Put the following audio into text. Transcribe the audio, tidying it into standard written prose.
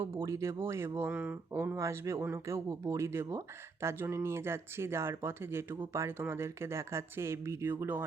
বড়ি দেবো এবং অনু আসবে, অনুকেও বড়ি দেবো, তার জন্য নিয়ে যাচ্ছি। যাওয়ার পথে যেটুকু পারি তোমাদেরকে দেখাচ্ছি। এই ভিডিওগুলো।